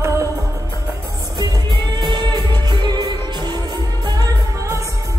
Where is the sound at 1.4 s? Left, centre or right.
Right.